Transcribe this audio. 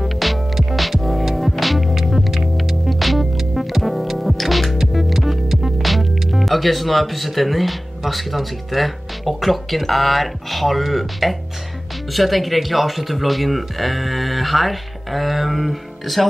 Ok, så nå har jeg pusset tenner, vasket ansiktet, og klokken er 12:30. Så jeg tenker egentlig å avslutte vloggen her. Så jeg